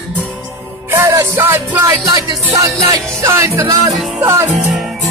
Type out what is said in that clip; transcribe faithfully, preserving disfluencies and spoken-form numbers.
Let us shine bright like the sunlight shines on all his sons.